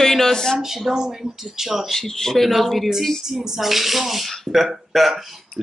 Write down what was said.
Showing us. Madam, she don't went to church. She's showing us videos. Things I will run.